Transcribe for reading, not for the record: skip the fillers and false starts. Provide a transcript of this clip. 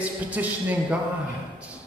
It's petitioning God.